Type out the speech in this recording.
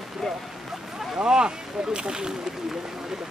Ja!